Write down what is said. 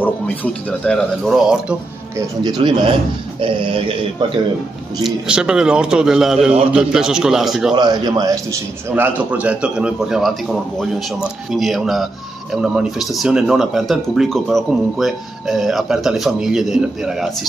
Come i frutti della terra del loro orto, che sono dietro di me, qualche così. Sempre dell'orto del plesso scolastico. Della scuola Elia Maestri, sì. È un altro progetto che noi portiamo avanti con orgoglio, insomma. Quindi è una manifestazione non aperta al pubblico, però comunque aperta alle famiglie dei ragazzi.